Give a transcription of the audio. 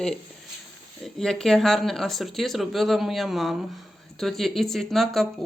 Яке гарне асорті зробила моя мама. Тут є і цвітна капуста.